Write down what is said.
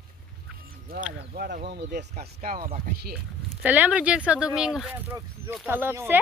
Mas olha, agora vamos descascar um abacaxi. Você lembra o dia que seu Domingo falou pra você?